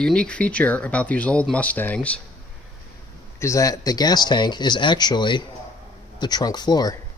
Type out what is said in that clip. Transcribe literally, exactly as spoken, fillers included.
Unique feature about these old Mustangs is that the gas tank is actually the trunk floor.